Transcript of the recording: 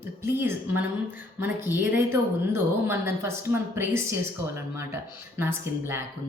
Please మనకి ఏదైతే ఉందో మనం దాన్ని ఫస్ట్ మనం ప్రైజ్ చేసుకోవాలన్నమాట. నా స్కిన్ బ్లాక్ ఉంది.